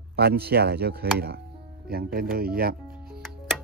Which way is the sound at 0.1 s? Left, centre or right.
Right.